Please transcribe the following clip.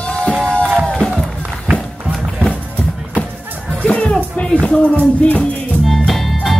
Give me a little bass solo, ZBA.